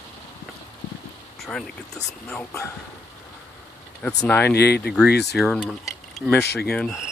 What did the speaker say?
Trying to get this milk. It's 98 degrees here in Michigan.